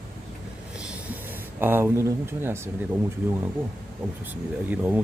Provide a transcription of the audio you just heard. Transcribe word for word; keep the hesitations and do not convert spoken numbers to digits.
아, 오늘은 홍천에 왔어요. 근데 너무 조용하고 너무 좋습니다. 여기 너무.